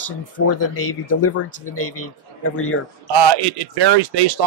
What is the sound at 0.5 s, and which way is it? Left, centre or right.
Speech, left.